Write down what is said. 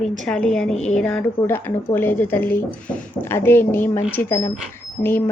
అనుభవించాలి అని ఏనాడు కూడా అనుకోలేదు తల్లి. అదే నీ మంచితనం. నీ.